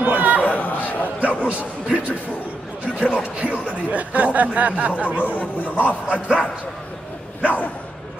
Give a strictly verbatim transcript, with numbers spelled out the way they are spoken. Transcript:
My friends, that was pitiful. You cannot kill any goblins on the road with a laugh like that. Now,